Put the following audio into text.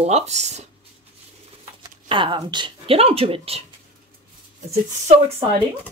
Gloves and get onto it. It's so exciting.